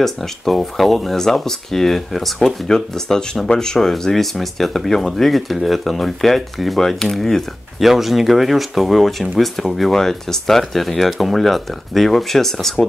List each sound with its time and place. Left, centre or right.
0.0 s speech: centre
2.4 s speech: centre
4.0 s speech: centre